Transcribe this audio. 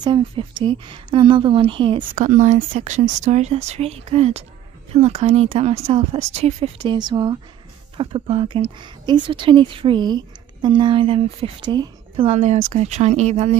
7.50. And another one here, it's got 9 section storage. That's really good. I feel like I need that myself. That's 2.50 as well. Proper bargain. These were 23, they're now 11.50. I feel like Leo's going to try and eat that.